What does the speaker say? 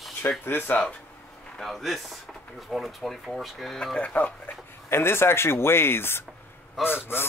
Check this out. Now this I think it's 1 in 24 scale. And this actually weighs. Oh, it's metal.